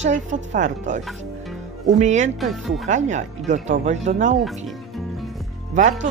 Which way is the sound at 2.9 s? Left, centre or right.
Right.